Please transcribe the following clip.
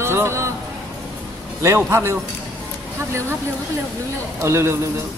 เร็วภาพเร็ว ภาพเร็วภาพเร็วภาพเร็วเร็ว เอาเร็วเร็วเร็วเร็ว